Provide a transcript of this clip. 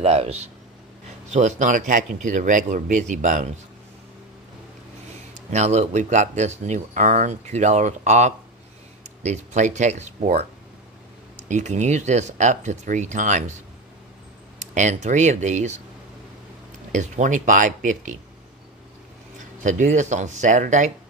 Those. So it's not attaching to the regular Busy Bones. Now look, we've got this new urn, $2 off. These Playtex Sport. You can use this up to 3 times. And 3 of these is $25.50. So do this on Saturday.